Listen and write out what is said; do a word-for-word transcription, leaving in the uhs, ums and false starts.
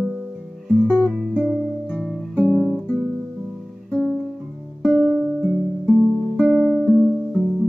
(no speech)